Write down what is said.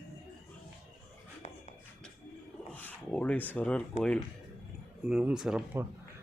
சோழீஸ்வரர் கோயில் மிகவும் சிறப்பாக.